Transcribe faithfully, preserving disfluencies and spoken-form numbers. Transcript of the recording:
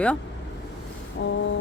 어.